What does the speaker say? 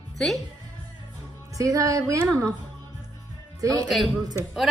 ¿Sí? ¿Sí sabe bien o no? Sí, okay. Es dulce. Ahora.